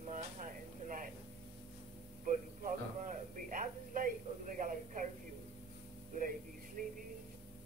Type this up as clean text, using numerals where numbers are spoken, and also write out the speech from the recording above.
Hunting tonight. But do Pokemon be out this late, or do they got like a curfew? Do they be sleepy?